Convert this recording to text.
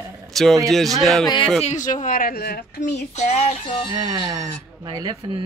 الثوب ديال جلال. ياسين جوهر القميصات. والله الا.